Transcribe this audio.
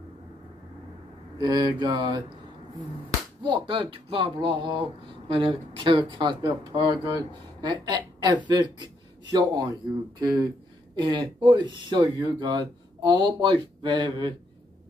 Hey guys, welcome to my blog. My name is Kevin Casper Perkins and Epic Show on YouTube. And I want to show you guys all my favorite.